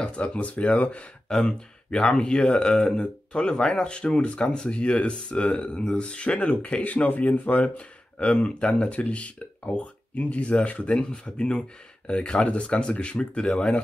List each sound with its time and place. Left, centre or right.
0.0 s speech: left
1.9 s speech: centre